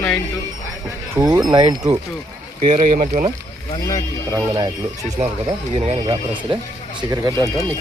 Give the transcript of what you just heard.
292. పేరు ఏమంటున్నా? రంగనాయకులు. చూసినారు కదా, ఈయన కానీ వ్యాపారస్తులే. శిఖరగడ్డ అంటే మీకు.